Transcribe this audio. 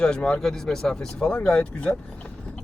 Hacmi, arka diz mesafesi falan gayet güzel.